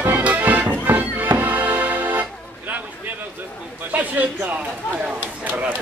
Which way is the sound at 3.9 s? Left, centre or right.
Right.